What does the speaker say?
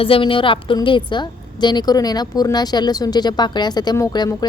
जमिनीवर आपटून घ्यायचं, जेणेकरून आहे ना पूर्ण अशा लसूणच्या ज्या पाकळ्या असतात त्या मोकळ्या मोकळ्या.